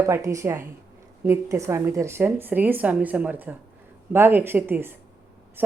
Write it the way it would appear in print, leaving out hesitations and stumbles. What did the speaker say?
पाठीशी आहे. नित्य स्वामी दर्शन. श्री स्वामी समर्थ. भाग 130.